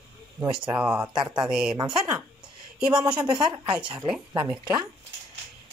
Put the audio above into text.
Nuestra tarta de manzana. Y vamos a empezar a echarle la mezcla.